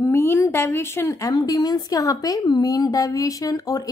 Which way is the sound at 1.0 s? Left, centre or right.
Left.